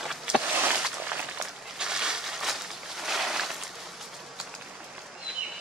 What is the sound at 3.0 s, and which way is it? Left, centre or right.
Boat, centre.